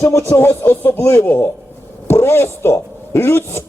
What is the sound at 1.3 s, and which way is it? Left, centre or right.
Speech, left.